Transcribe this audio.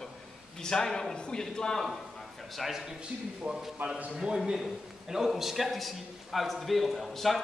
Die zijn er om goede reclame te maken. Daar zijn ze in principe niet voor, maar dat is een mooi middel. En ook om sceptici uit de wereld te helpen. Zijn